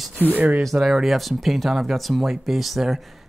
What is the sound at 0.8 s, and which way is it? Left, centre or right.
Speech, centre.